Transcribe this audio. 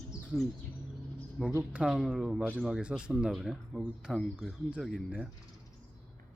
무슨 목욕탕으로 마지막에 썼었나 보네. 목욕탕 그 흔적이 있네요.